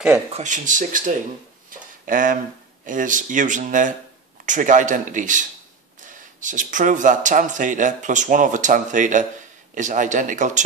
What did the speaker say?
Okay, question 16 is using the trig identities. It says prove that tan theta plus 1 over tan theta is identical to